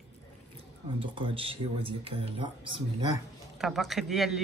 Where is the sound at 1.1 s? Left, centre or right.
Centre.